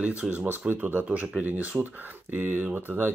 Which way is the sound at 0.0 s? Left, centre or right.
Right.